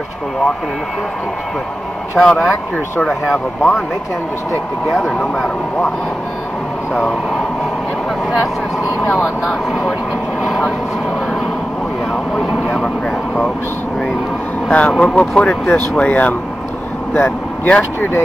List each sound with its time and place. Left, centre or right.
2.1 s speech: centre
4.8 s speech: centre
6.9 s speech: centre
10.4 s vehicle: centre
14.7 s speech: left